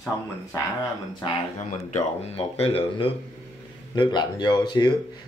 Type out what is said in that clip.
Xong mình xả ra mình xài, xong mình trộn một cái lượng nước lạnh vô xíu.